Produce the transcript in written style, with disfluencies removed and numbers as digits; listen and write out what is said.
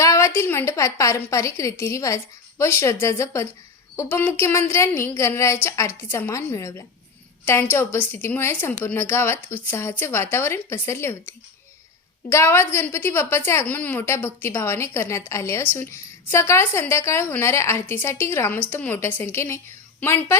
गावातील मंडपात पारंपरिक रीतिरिवाज व श्रद्धा जपत उपमुख्यमंत्र्यांनी गणरायाच्या आरतीचा मान मिळवला. त्यांच्या उपस्थितीमुळे संपूर्ण गावात उत्साहाचे वातावरण पसरले होते. गावात गणपती बाप्पाचे आगमन मोठ्या भक्तिभावाने करण्यात आले असून सकाळ संध्याकाळ होणाऱ्या आरतीसाठी ग्रामस्थ मोठ्या संख्येने मंडपात.